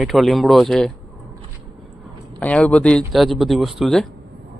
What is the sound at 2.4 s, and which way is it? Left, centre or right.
Speech, centre.